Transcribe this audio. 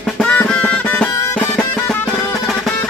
(no speech)